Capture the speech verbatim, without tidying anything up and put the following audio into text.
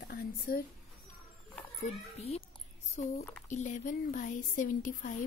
The answer would be, so eleven by seventy-five.